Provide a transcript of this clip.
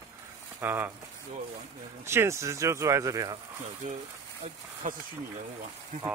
啊，现实就住在这边啊。对，就他是虚拟人物啊。